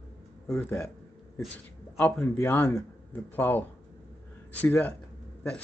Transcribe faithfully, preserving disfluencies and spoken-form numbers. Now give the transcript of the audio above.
Look at that. It's up and beyond the plow. See that? That